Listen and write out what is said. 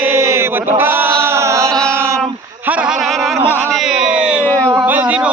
Tukaram, Har Har Har Har Mahadev. Balji.